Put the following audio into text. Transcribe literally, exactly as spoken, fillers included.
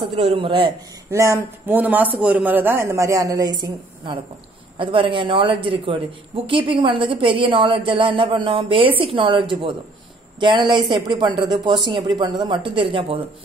மாசத்துல ஒரு முறை இல்லை மூணு மாதத்துக்கு ஒரு முறை தான் இந்த மாதிரி அனலைசிங் நடக்கும். அது பாருங்க, knowledge required. Book keeping பண்ணுறதுக்கு பெரிய நாலேஜ் எல்லாம் என்ன பண்ணோம், பேசிக் நாலேஜ் போதும். ஜேர்னலைஸ் எப்படி பண்ணுறது, போஸ்டிங் எப்படி பண்ணுறது மட்டும் தெரிஞ்சால் போதும்.